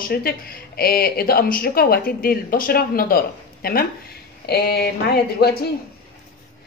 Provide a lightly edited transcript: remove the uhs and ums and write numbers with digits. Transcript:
بشرتك اضاءه مشرقة وهتدي البشرة نضاره. تمام. معايا دلوقتي.